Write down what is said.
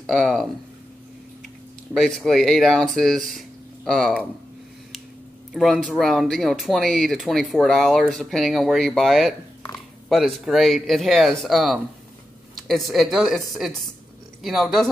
Basically 8 ounces. Runs around, you know, $20 to $24 depending on where you buy it. But it's great. It has, it's, you know, doesn't.